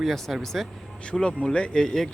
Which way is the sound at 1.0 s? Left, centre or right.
Centre.